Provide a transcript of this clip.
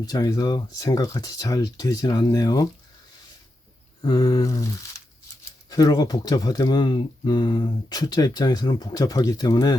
입장에서 생각같이 잘 되진 않네요. 회로가 복잡하다면 초짜 입장에서는 복잡하기 때문에.